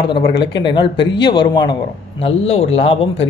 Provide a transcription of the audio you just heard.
நபர்களுக்கு இன்றைய நாள் பெரிய வருமானம் வரும், நல்ல ஒரு லாபம், பெரிய.